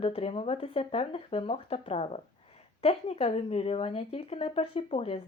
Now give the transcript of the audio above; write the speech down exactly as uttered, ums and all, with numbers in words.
Дотримуватися певних вимог та правил. Техніка вимірювання тільки на перший погляд.